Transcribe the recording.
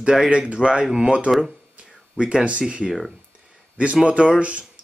Direct drive motor we can see here. These motors